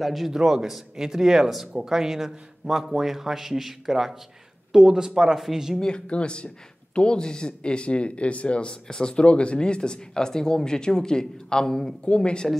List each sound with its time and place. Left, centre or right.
0.0 s a man's voice: centre
5.8 s speech: left
12.0 s speech: left